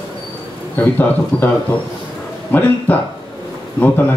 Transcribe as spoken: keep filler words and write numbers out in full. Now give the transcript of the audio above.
కవితా సంపుటాలతో మరింత నూతన.